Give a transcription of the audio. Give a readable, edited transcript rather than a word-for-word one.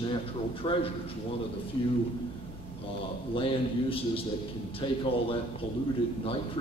Natural treasures, one of the few land uses that can take all that polluted nitrogen.